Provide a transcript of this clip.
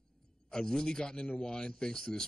I've really gotten into wine thanks to this.